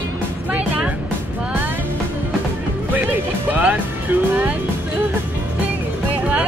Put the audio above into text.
Smile ah. 1, 2, 3. Wait, wait. 1, 2. 1, 2, 3. Wait, 1.